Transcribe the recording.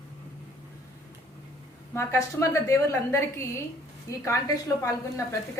మా కస్టమర్ల దేవుళ్ళందరికీ, ఈ కాంటెస్ట్లో పాల్గొన్న ప్రతి